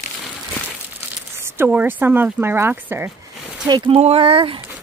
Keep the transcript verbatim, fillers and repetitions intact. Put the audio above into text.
Store some of my rocks or take more.